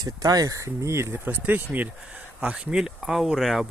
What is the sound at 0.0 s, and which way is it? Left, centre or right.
Speech, right.